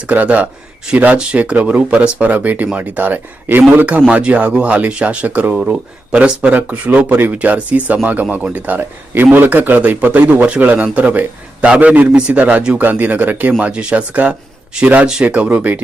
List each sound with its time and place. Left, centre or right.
0.1 s speech: right